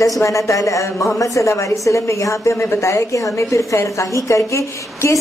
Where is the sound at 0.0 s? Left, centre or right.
Left.